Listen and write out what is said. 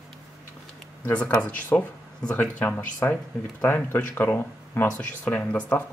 Для заказа часов заходите на наш сайт viptime.ru. Мы осуществляем доставку.